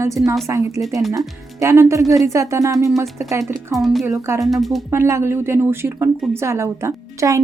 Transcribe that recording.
नाव सांगितले त्यांना. त्यानंतर घरी जाताना आम्ही मस्त काहीतरी खाऊन गेलो, कारण भूक पण लागली होती आणि उशीर पण खूप झाला होता. चायनीज.